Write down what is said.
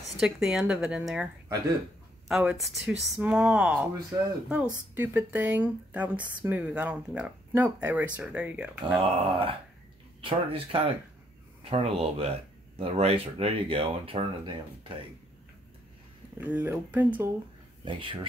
Stick the end of it in there. I did. Oh, it's too small. What was that? Little stupid thing. That one's smooth. I don't think that. Nope, eraser. There you go. Turn, just kind of turn a little bit. The eraser. There you go. And turn the damn tape. Little pencil. Make sure.